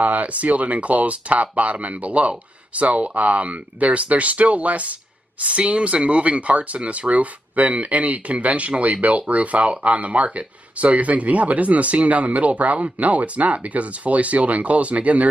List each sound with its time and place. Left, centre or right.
0.0 s speech: right